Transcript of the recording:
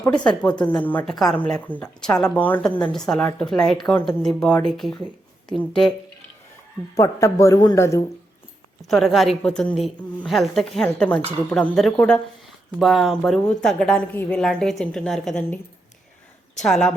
అప్పుడు సరిపోతుంది అనమాట, కారం లేకుండా. చాలా బాగుంటుందండి సలాడ్, లైట్గా ఉంటుంది, బాడీకి తింటే పొట్ట బరువు ఉండదు, త్వరగా అరిగిపోతుంది, హెల్త్కి హెల్త్ మంచిది. ఇప్పుడు అందరూ కూడా బరువు తగ్గడానికి ఇవి ఇలాంటివి తింటున్నారు కదండి, చాలా.